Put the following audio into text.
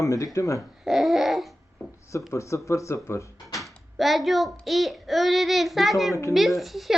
Yenmedik değil mi? Hı. 0 0 0. Bence yok iyi, öyle değil. Sadece biz şişe.